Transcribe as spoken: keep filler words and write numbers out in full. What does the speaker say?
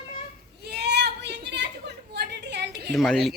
இது மல்லி.